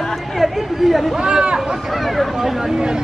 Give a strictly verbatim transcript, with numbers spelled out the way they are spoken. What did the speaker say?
Itu dia, itu dia.